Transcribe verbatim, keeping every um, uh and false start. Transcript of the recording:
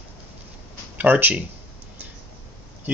Archie.